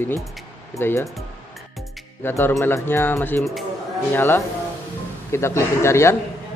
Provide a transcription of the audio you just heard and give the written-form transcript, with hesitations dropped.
Ini kita ya. Indikator merahnya masih menyala. Kita klik pencarian.